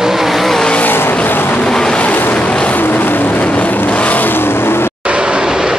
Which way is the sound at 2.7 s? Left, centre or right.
Left.